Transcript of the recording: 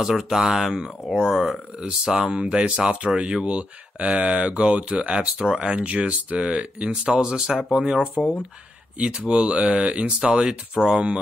Time or some days after, you will go to App Store and just install this app on your phone. It will install it from